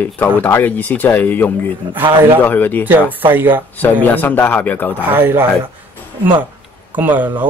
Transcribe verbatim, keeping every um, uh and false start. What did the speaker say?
舊帶嘅意思即係用完係啦抌咗佢嗰啲，即係廢㗎。上面有新帶，下邊有舊帶。係啦係啦，咁啊咁啊扭。